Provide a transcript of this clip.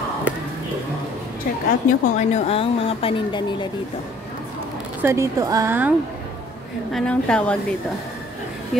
Check out nyo kung ano ang mga paninda nila dito. So dito ang, anong tawag dito?